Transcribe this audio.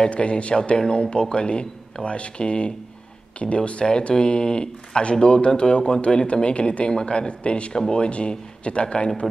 Que a gente alternou um pouco ali, eu acho que deu certo e ajudou tanto eu quanto ele também, que ele tem uma característica boa de estar caindo por